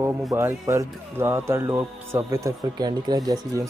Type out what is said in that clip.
Mobile पर ज़्यादातर लोग Subway surfer, candy crush जैसी गेम्स।